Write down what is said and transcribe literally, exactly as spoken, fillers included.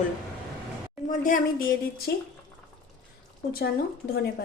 এর মধ্যে আমি দিয়ে দিচ্ছি কুচানো ধনেপাতা।